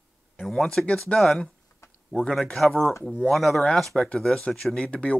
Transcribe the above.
And once it gets done, we're going to cover one other aspect of this that you need to be